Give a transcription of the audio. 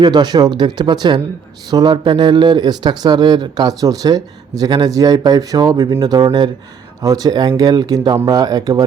প্রিয় দর্শক, দেখতে পাচ্ছেন সোলার প্যানেলের স্ট্রাকচারের কাজ চলছে, যেখানে জিআই পাইপ সহ বিভিন্ন ধরনের হচ্ছে অ্যাঙ্গেল কিন্তু আমরা একেবারে।